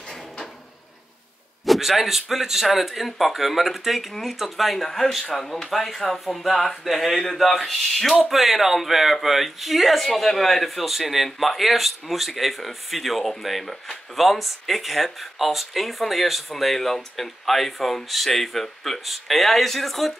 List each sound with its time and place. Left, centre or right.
1.7 s speech: centre